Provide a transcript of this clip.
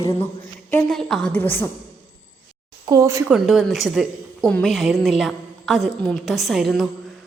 എന്നാൽ ആ ദിവസം കോഫി കൊണ്ടുവന്നത് ഉമ്മയായിരുന്നില്ല, അത് മുംതാസായിരുന്നു.